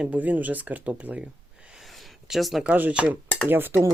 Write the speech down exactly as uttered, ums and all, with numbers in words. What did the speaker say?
Бо він вже з картоплею. Чесно кажучи, я в тому.